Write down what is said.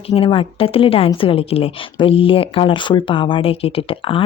ഇങ്ങനെ വട്ടത്തിൽ ഡാൻസ് കളിക്കില്ലേ, വലിയ കളർഫുൾ പാവാടയൊക്കെ ഇട്ടിട്ട്, ആ.